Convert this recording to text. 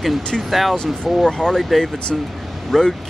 In 2004 Harley-Davidson Road.